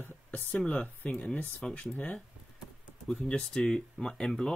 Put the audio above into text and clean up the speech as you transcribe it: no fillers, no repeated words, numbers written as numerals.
A similar thing in this function here. We can just do my endblock.